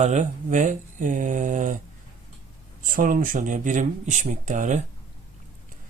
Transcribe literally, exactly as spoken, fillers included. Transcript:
Ve e, sorulmuş oluyor birim iş miktarı.